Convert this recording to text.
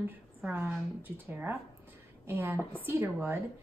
From Jutera and cedarwood.